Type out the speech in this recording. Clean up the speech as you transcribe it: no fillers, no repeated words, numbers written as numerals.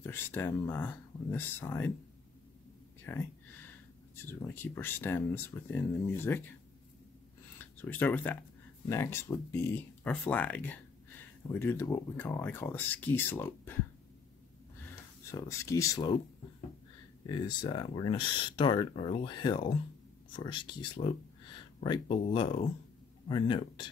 Their stem on this side. Okay, because we want to keep our stems within the music. So we start with that. Next would be our flag. And we do what I call the ski slope. So the ski slope is we're going to start our little hill for our ski slope right below our note.